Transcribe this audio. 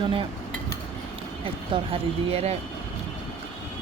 এক তরহারি দিয়েরে।